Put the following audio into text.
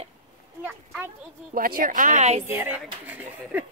No, I Watch your eyes.